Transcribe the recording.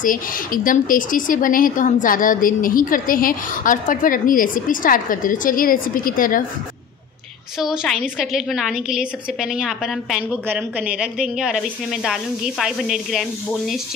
से एकदम टेस्टी से बने हैं। तो हम ज़्यादा देर नहीं करते हैं और फटफट अपनी रेसिपी स्टार्ट करते हैं। तो चलिए रेसिपी की तरफ। Chinese cutlet बनाने के लिए सबसे पहले यहाँ पर हम पैन को गर्म करने रख देंगे और अब इसमें मैं डालूंगी 500 ग्राम बोनलेस।